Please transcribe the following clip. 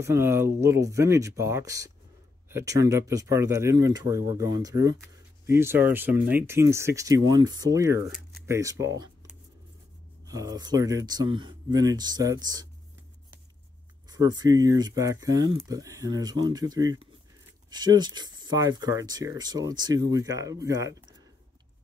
In a little vintage box that turned up as part of that inventory we're going through. These are some 1961 Fleer baseball. Fleer did some vintage sets for a few years back then, and there's 1, 2, 3, it's just 5 cards here. So let's see who we got. We got